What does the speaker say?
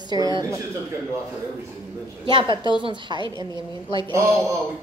Well, your immune system's going to go after everything eventually. Yeah, but those ones hide in the immune, like. Oh.